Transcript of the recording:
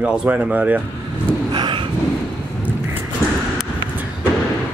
I was wearing them earlier.